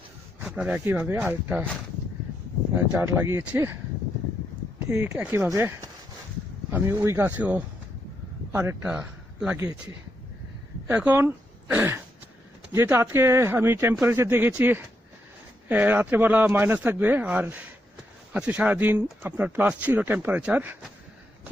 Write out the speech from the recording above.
আপনার একইভাবে আরেকটা জার লাগিয়েছি। ঠিক একইভাবে আমি ওই গাছেও আরেকটা লাগিয়েছি। এখন যেহেতু আজকে আমি টেম্পারেচার দেখেছি রাত্রেবেলা মাইনাস থাকবে, আর আজকে সারাদিন আপনার প্লাস ছিল টেম্পারেচার।